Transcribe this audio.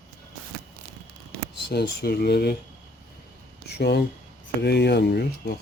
Sensörleri şu an fren yanmıyor. Bak.